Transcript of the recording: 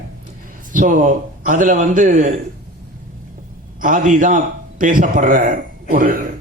So அதில் வந்து ஆதி தான் பேசப்படுற ஒரு.